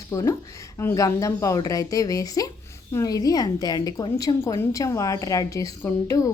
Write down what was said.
Spoon గంధం powder అయితే వేసి ఇది అంతే అండి. కొంచెం కొంచెం వాటర్ యాడ్ చేసుకుంటూ.